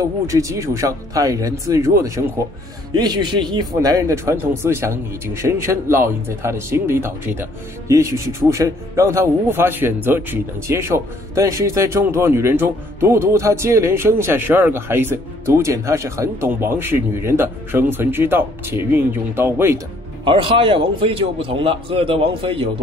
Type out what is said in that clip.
物质基础上泰然自若的生活。也许是依附男人的传统思想已经深深烙印在她的心里导致的，也许是出身让她无法选择，只能接受。但是在众多女人中，独独她接连生下12个孩子，足见她是很懂王室女人的生存之道，且运用到位的。而哈亚王妃就不同了，赫德王妃有多。